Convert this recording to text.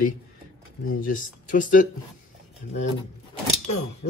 And you just twist it, and then, oh.